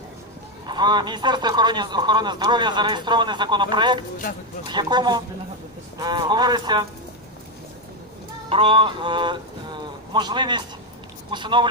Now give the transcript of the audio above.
В Міністерстві охорони здоров'я зареєстрований законопроект, в якому говориться про можливість усиновлювати.